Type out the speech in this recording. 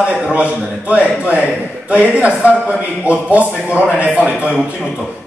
Rođendane. To je jedina stvar koja mi od posle korone ne fali, to je ukinuto.